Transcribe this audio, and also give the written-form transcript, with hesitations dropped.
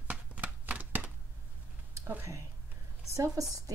Okay. Self-esteem.